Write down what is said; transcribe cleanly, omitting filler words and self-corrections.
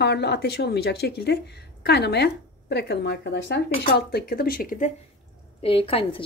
Harlı ateş olmayacak şekilde kaynamaya bırakalım arkadaşlar. 5-6 dakikada bu şekilde kaynatacağız.